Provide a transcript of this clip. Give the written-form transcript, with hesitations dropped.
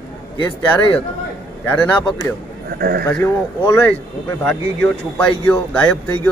Case ત્યારે હતો, ત્યારે ના પકડ્યો. પછી હું ઓલવેઝ, હું કંઈ ભાગી ગયો, છુપાઈ ગયો, ગાયબ થઈ ગયો.